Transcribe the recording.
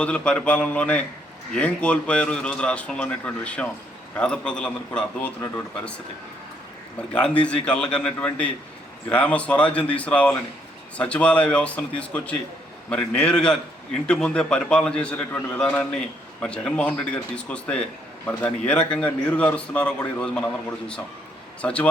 రోజుల పరిపాలనలోనే ఏం కోల్పోయారు ఈరోజు రాష్ట్రంలో అనేటువంటి విషయం పేద ప్రజలందరికీ కూడా అర్థమవుతున్నటువంటి పరిస్థితి. మరి గాంధీజీ కళ్ళకన్నటువంటి గ్రామ స్వరాజ్యం తీసుకురావాలని సచివాలయ వ్యవస్థను తీసుకొచ్చి మరి నేరుగా ఇంటి ముందే పరిపాలన చేసేటటువంటి విధానాన్ని మరి జగన్మోహన్ రెడ్డి గారు తీసుకొస్తే మరి దాన్ని ఏ రకంగా నీరుగారుస్తున్నారో కూడా ఈరోజు మనందరం కూడా చూసాం.